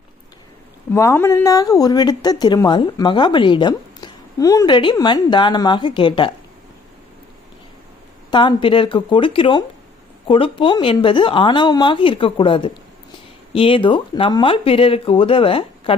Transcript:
வாமனனாக உருவெடுத்த திருமால் மகாபலியிடம் 3 அடி மண் தானமாக கேட்டார். தான் பிறருக்கு கொடுக்கிறோம் கொடுப்போம் என்பது ஆணவமாக இருக்கக்கூடாது. ஏதோ நம்மால் பிறருக்கு உதவ.